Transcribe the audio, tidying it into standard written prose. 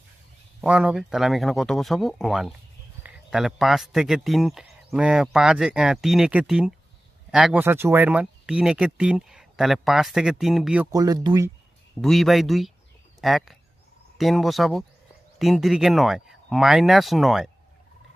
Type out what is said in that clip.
One হবে। তাহলে আমি এখানে কত বসাবো? ওয়ান। তাহলে 5 থেকে 3, 5, 3 একে 3, 1 বসাচ্ছি ওয়াইয়ের মান, 3 একে 3, তাহলে 5 থেকে 3 বিয়োগ করলে 2, 2 বাই 2 1, 10 বসাবো, 3 তিরিকে 9, মাইনাস 9।